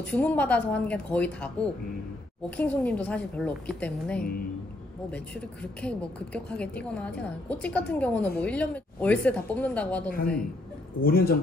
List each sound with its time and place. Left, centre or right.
0.0 s a woman's voice: centre
11.1 s speech: left